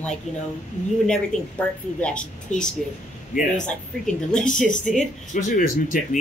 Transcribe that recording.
Like, you know, you would never think burnt food would actually taste good. Yeah. But it was like freaking delicious, dude. Especially this new technique.